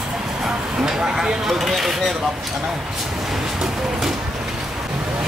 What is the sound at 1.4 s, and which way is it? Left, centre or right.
Speech, centre.